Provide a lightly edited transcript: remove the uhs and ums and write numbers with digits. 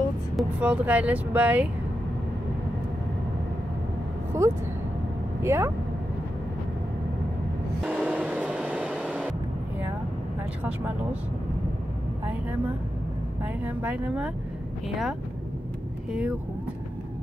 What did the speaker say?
Hoe bevalt de rijles bij mij? Goed? Ja? Ja, laat je gas maar los. Bijremmen, bijremmen, bijremmen. Ja, heel goed.